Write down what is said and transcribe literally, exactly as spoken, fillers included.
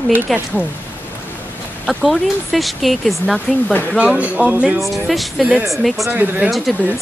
Make at home. A Korean fish cake is nothing but ground or minced fish fillets mixed with vegetables.